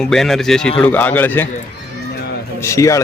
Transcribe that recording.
Banner જે છે થોડુંક આગળ છે. શિયાળ.